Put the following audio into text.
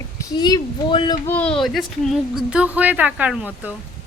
কি বলবো, জাস্ট মুগ্ধ হয়ে থাকার মতো।